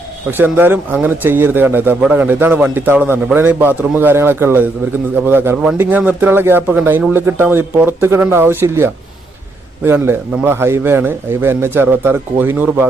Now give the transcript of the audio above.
പക്ഷെ എന്തായാലും അങ്ങനെ ചെയ്യരുത്. കണ്ടത് ഇവിടെ കണ്ടത് ഇതാണ് വണ്ടിത്താവളം എന്ന് പറഞ്ഞത്. ഇവിടെ ഈ ബാത്റൂം കാര്യങ്ങളൊക്കെ ഉള്ളത് ഇവർക്ക്. അപ്പോൾ ഇതാക്കാൻ അപ്പോൾ വണ്ടി ഇങ്ങനെ നിർത്തിയുള്ള ഗ്യാപ്പൊക്കെ ഉണ്ട്, അതിനുള്ളിൽ കിട്ടാൽ മതി, പുറത്ത് കിടേണ്ട ആവശ്യമില്ല. ഇത് കണ്ടില്ലേ, നമ്മളെ ഹൈവേ ആണ്, highway NH 66 Kohinoor.